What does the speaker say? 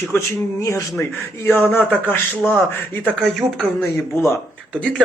Очень нежный, і вона така шла, і така юбка в неї була. Тоді для